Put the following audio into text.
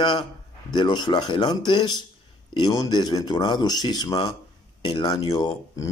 De los flagelantes y un desventurado cisma en el año